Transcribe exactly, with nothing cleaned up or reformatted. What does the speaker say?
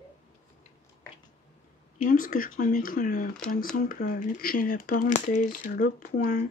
Bien, parce que je pourrais mettre, le, par exemple, vu que j'ai la parenthèse, le point.